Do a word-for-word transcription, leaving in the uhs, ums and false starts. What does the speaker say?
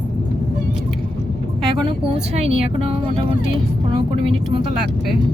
এখনো পৌঁছায়নি, এখনো মোটামুটি পনেরো কুড়ি মিনিট মতো লাগবে।